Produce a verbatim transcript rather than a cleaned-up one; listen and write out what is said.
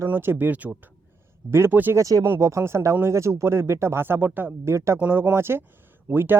হচ্ছে বেড় চোট, বেড় পচে গেছে এবং ব ফাংশান ডাউন হয়ে গেছে। উপরের বেডটা ভাসা বটটা বেডটা কোনো রকম আছে ওইটা।